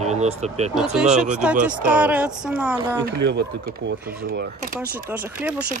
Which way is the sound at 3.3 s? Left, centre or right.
Right.